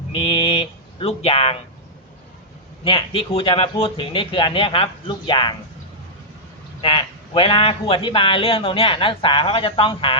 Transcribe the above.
มีลูกยาง เนี่ยที่ครูจะมาพูดถึงนี่คืออันเนี้ยครับ ลูกยาง นะเวลาครูอธิบายเรื่องตรงเนี้ยนักศึกษาเขาก็จะต้องถาม